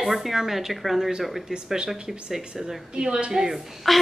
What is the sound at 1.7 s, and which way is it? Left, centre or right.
Speech, right.